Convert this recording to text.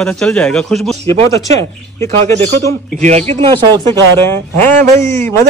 पता चल जाएगा खुशबू। ये बहुत अच्छा है, ये खा के देखो तुम। खीरा कितना शौक से खा रहे हैं। हैं भाई मजा।